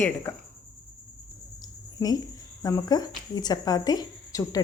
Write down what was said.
എടുക്കാം. ഇനി നമുക്ക് ഈ ചപ്പാത്തി ചുട്ടെടുക്കാം.